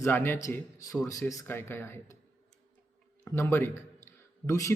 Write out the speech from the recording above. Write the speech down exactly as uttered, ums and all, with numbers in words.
जाण्याचे सोर्सेस काय काय आहेत? नंबर एक, दूषित.